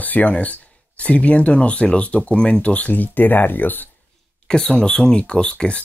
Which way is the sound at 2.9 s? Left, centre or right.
Left.